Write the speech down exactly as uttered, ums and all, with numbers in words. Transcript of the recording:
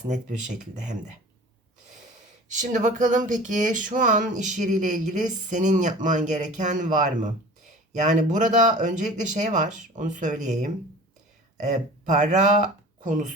Net bir şekilde hem de. Şimdi bakalım, peki şu an iş yeriyle ilgili senin yapman gereken var mı? Yani burada öncelikle şey var, onu söyleyeyim. E, para konusu.